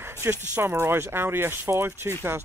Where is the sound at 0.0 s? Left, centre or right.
Right.